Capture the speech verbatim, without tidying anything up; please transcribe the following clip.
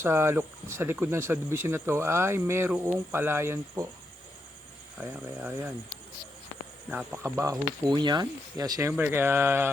Sa, sa likod ng subdivision na to ay merong palayan po. Ayan, kaya ayan. Napakabaho po niyan. Kaya siyempre, kaya.